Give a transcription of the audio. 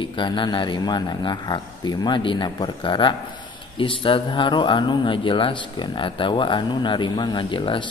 Kana narima ngahak bima dina perkara istadharo anu ngajelaskeun atawa anu narima ngajelas.